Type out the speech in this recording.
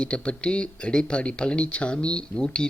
ஏற்றப்பட்டு எடப்பாடி பழனிசாமி 100.